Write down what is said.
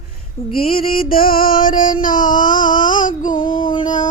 ગિરિધરના ગુણ.